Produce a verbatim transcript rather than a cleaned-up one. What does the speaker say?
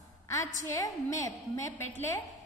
આ છે map. Map એટલે.